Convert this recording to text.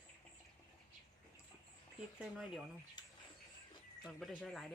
พริกใส่น้อยเดียวนึง เราบ่ได้ใส่หลายเด้